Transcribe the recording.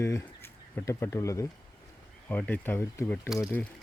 வெட்டப்பட்டுள்ளது. அவற்றை தவிர்த்து வெட்டுவது.